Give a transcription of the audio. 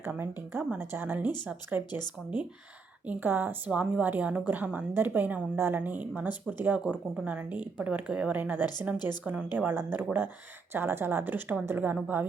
Comment, ఇంకా మన ఛానల్ని సబ్స్క్రైబ్ చేసుకోండి. ఇంకా స్వామివారి అనుగ్రహం అందరిపైన ఉండాలని మనస్ఫూర్తిగా కోరుకుంటున్నానండి. ఇప్పటివరకు ఎవరైనా దర్శనం చేసుకుని ఉంటే వాళ్ళందరూ కూడా చాలా చాలా అదృష్టవంతులుగాను.